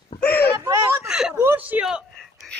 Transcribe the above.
Gle, Pušio!